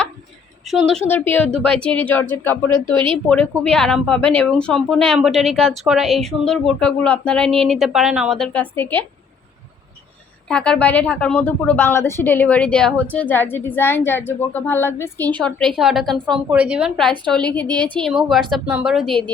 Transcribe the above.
সুন্দর সুন্দর pure Dubai cherry georgette কাপড়ের তৈরি, পরে খুবই আরাম পাবেন এবং সম্পূর্ণ এমব্রয়ডারি কাজ করা এই সুন্দর বোরকাগুলো আপনারা নিয়ে নিতে পারেন আমাদের কাছ থেকে। ঢাকার বাইরে, ঢাকার মধ্যে পুরো বাংলাদেশে ডেলিভারি দেওয়া হচ্ছে। যার যে ডিজাইন, যার যে বোরকা ভালো লাগবে, স্ক্রিনশট রেখে অর্ডার কনফার্ম করে দিবেন। প্রাইসটাও লিখে দিয়েছি, ইমো হোয়াটসঅ্যাপ নাম্বারও দিয়ে দিয়েছি।